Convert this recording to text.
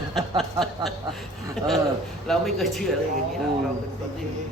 เออ เราไม่เคยเชื่อเลยอย่างเงี้ยเราเป็นคนที่